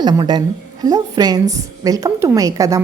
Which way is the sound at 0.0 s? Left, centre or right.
Right.